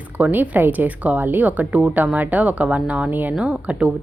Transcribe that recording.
కొని ఫ్రై చేసుకోవాలి. ఒక 2 టమాటో, ఒక 1 ఆనియన్, ఒక 2.